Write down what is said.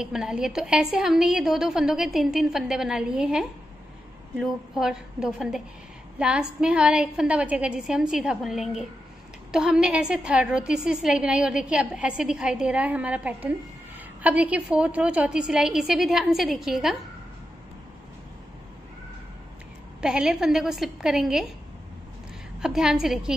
एक बना लिए। तो ऐसे हमने ये दो दो फंदों के तीन तीन फंदे बना लिए हैं, लूप और दो फंदे। लास्ट में हमारा एक फंदा बचेगा जिसे हम सीधा बुन लेंगे। तो हमने ऐसे थर्ड रो तीसरी सिलाई बनाई और देखिए अब ऐसे दिखाई दे रहा है हमारा पैटर्न। अब देखिए फोर्थ रो चौथी सिलाई, इसे भी ध्यान से देखिएगा। पहले फंदे को स्लिप करेंगे। अब ध्यान से देखिए।